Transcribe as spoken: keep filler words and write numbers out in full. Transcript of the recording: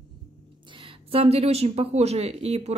На самом деле очень похожи и по